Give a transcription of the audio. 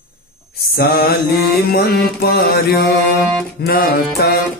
साली मन पर्यो न त।